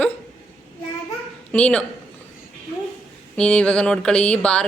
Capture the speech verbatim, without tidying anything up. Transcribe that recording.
ನೀನು ನೀನು ಇವಾಗ ನೋಡ್ಕೊಳ್ಳಿ ಈ ಬಾರ್.